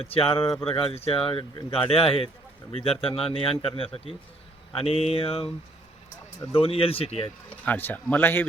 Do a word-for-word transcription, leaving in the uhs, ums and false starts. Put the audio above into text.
चार प्रकारच्या गाड्या आहेत विद्यार्थ्यांना ने आण करण्यासाठी आणि अ, दोन L C T आहेत. अच्छा, मला हे.